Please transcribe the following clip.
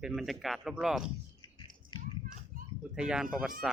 เป็นบรรยากาศรอบๆ อุทยานประวัติศาสตร์